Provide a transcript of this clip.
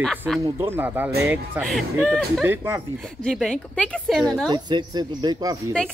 Você não mudou nada, alegre, satisfeita, de bem com a vida. De bem, tem que ser, não é não? Tem que ser do bem com a vida. Tem que